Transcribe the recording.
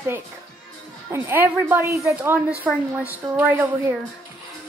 Epic. And everybody that's on this friend list right over here.